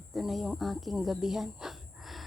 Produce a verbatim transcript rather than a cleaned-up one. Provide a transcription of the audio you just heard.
Ito na yung aking gabihan.